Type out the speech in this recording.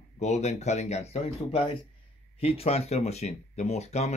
Golden Cutting and Sewing Supplies, heat transfer machine. The most common.